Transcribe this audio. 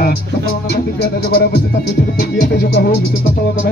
Tá falando merda de verdade, agora você tá fudido porque é feijão com arroz. Você tá falando merda.